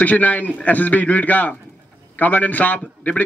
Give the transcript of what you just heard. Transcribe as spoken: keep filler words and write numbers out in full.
Sixty nine S S B unit का commandant साहब, deputy.